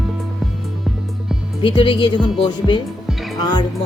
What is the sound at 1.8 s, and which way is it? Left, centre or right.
Speech, left.